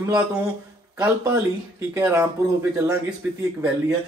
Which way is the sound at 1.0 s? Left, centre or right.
Centre.